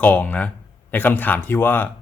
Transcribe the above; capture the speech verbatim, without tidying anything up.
กองนะ ในคำถามที่ว่า